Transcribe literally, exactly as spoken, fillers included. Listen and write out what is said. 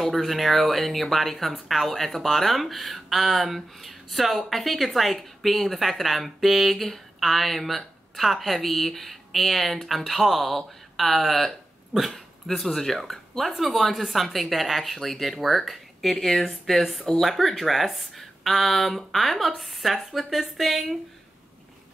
Shoulders are narrow and then your body comes out at the bottom. Um, so I think it's like being the fact that I'm big, I'm top heavy, and I'm tall. Uh, this was a joke. Let's move on to something that actually did work. It is this leopard dress. Um, I'm obsessed with this thing.